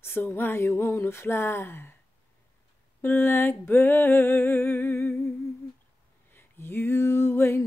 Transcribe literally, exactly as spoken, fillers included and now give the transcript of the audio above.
So why you wanna fly, blackbird? You ain't.